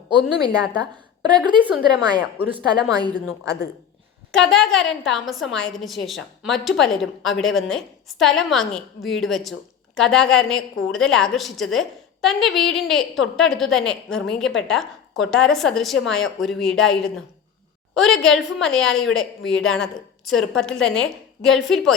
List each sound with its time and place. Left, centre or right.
0.1 s a woman's voice: centre
4.3 s a woman's voice: centre